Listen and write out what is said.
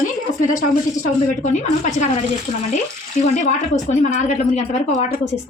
Gas మీద stove మీద తెచ్చి స్టవ్ మీద పెట్టుకొని మనం పచ్చికారం రెడీ చేసుకున్నామండి. ఇవ్వండి, వాటర్ పోసుకొని మన ఆలుగడ్డలు మునిగేంత వరకు వాటర్ పోసేసుకొని.